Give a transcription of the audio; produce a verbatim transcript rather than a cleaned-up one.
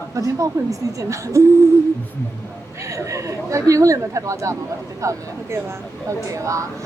ပြတင်းပေါက်ဖွင့်ပြီးစီးကျင်တာ။ပြင်ဦးလွင်ပဲထပ်သွားကြမှာပါဒီတစ်ခါလည်း။ ဟုတ်ကဲ့ပါ။ ဟုတ်ကဲ့ပါ။